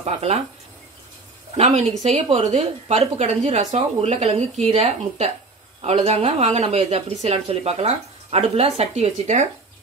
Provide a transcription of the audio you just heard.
பார்க்கலாம். நாம் இன்றைக்கி செய்ய போகிறது பருப்பு கடைஞ்சி ரசம், உருளைக்கிழங்கு, கீரை, முட்டை, அவ்வளோதாங்க. வாங்க நம்ம இதை எப்படி செய்யலாம்னு சொல்லி பார்க்கலாம். அடுப்பில் சட்டி வச்சுட்டேன்.